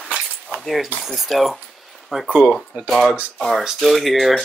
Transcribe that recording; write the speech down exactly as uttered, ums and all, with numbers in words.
Oh, there's Mephisto. All right, cool. The dogs are still here.